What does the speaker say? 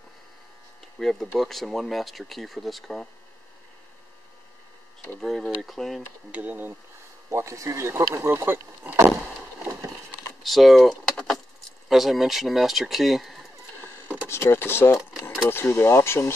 We have the books and one master key for this car. So very, very clean. I'll get in and walk you through the equipment real quick. So, as I mentioned, a master key. Start this up, go through the options.